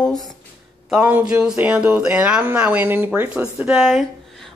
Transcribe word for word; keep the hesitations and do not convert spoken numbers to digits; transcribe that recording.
Thong jewel sandals, and I'm not wearing any bracelets today.